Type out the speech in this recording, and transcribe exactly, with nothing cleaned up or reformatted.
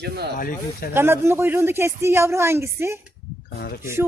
Aleykümselam. Kanadını kuyruğunu kestiği yavru hangisi? Kanadı Şu.